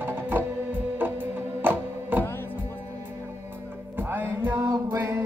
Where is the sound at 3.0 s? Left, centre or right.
Right.